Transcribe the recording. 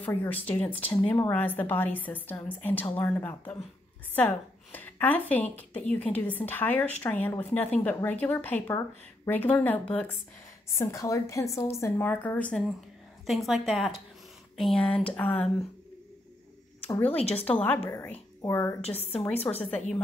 For your students to memorize the body systems and to learn about them. So I think that you can do this entire strand with nothing but regular paper, regular notebooks, some colored pencils and markers and things like that, and really just a library or just some resources that you